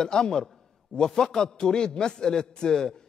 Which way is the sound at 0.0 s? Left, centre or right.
Centre.